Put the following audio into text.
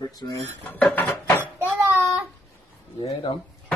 Bricks around. Ta-da! Yeah, done.